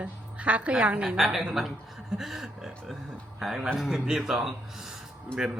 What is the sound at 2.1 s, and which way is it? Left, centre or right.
Speech, centre.